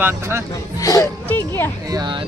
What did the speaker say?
ᱵᱟᱝ ᱠᱟᱱᱟ᱾ ᱴᱷᱤᱠ ᱜᱮᱭᱟ᱾